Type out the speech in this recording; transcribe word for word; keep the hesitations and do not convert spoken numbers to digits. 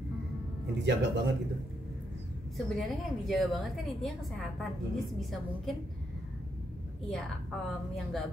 Yang dijaga banget gitu. Sebenarnya yang dijaga banget kan intinya kesehatan. Jadi Hmm. sebisa mungkin ya, em, yang nggak.